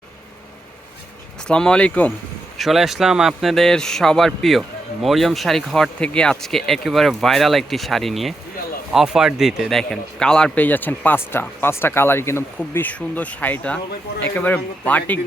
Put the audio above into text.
আসসালামু আলাইকুম, চলে আসলাম আপনাদের সবার প্রিয় মরিয়ম শাড়ি ঘর থেকে আজকে একেবারে ভাইরাল একটি শাড়ি নিয়ে অফার দিতে। দেখেন কালার পেয়ে যাচ্ছেন পাঁচটা, পাঁচটা কালারই কিন্তু খুবই সুন্দর শাড়িটা, একেবারে বাটিক।